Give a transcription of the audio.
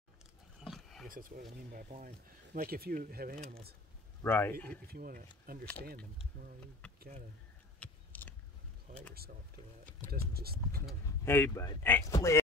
I guess that's what I mean by applying. Like if you have animals, Right. if you want to understand them, well, you gotta apply yourself to that. It doesn't just come. Hey, bud. Hey,